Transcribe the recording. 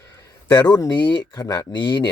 แต่รุ่นนี้ขณะนี้เนี่ย